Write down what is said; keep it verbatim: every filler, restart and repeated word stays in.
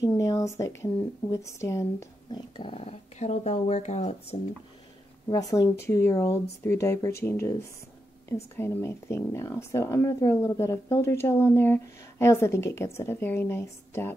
Nails that can withstand like uh, kettlebell workouts and wrestling two-year-olds through diaper changes is kind of my thing now. So I'm gonna throw a little bit of builder gel on there. I also think it gives it a very nice depth.